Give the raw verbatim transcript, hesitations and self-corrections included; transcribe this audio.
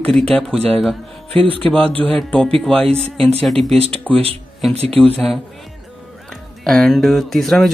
Recap हो जाएगा। फिर उसके बाद जो है topic wise N C E R T based question M C Qs हैं। एंड तीसरा में।